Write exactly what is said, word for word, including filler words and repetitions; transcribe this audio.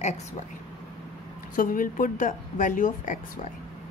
X Y. So we will put the value of X Y.